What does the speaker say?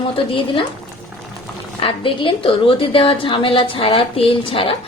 মতো দিয়ে দিলাম। আর দেখলেন তো, রোদে দেওয়া ঝামেলা ছাড়া, তেল ছাড়া।